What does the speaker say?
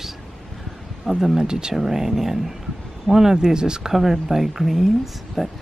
Of the Mediterranean. One of these is covered by greens, but